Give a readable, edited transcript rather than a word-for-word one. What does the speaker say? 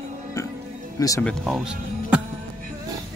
Elizabeth House.